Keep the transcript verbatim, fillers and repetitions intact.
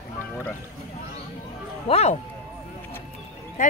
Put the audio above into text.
Water. Wow.